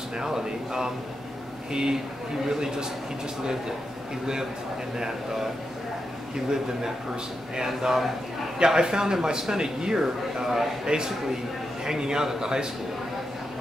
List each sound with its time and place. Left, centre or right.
0.2 s speech: right
4.9 s a man's voice: centre
7.5 s speech: centre
10.9 s speech: right
11.8 s speech: right